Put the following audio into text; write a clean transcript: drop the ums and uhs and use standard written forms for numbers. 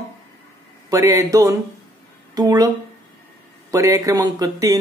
पर्याय 2 तूळ, पर्याय क्रमांक 3.